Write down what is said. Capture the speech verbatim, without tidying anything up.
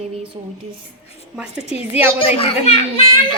So it is ಮಸ್ತ್ cheesy ಆಗೋದೈತಿ ಇದು.